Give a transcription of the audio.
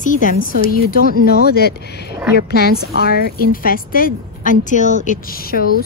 See them, so you don't know that your plants are infested until it shows.